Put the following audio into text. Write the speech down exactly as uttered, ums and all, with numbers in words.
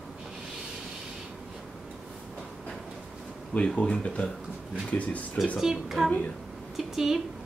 Well, you hold him better in case he's stressed up Chip, chip, come. By me. Chip, chip.